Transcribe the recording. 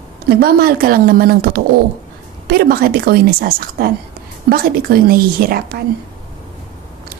Nagmamahal ka lang naman ng totoo. Pero bakit ikaw yung nasasaktan? Bakit ikaw yung nahihirapan?